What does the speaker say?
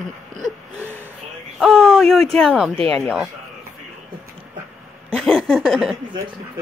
Oh, you tell him, Daniel. He's actually.